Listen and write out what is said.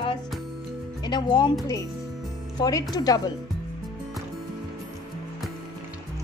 Hours in a warm place for it to double.